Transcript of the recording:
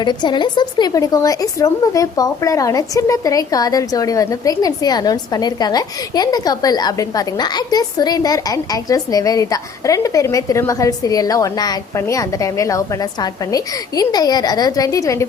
YouTube சேனலை subscribe பண்ணிக்கோங்க. Is ரொம்பவே பாப்புலரான சின்ன திரை காதல் ஜோடி வந்து பிரெக்னன்சி அனௌன்ஸ் பண்ணியிருக்காங்க. எந்த கப்பல் அப்படின்னு பார்த்தீங்கன்னா actor Surender and actress Nivedita. ரெண்டு பேருமே திருமகள் சீரியலில் ஒன்றா ஆக்ட் பண்ணி அந்த டைம்லேயே லவ் பண்ண ஸ்டார்ட் பண்ணி இந்த இயர், அதாவது 2024.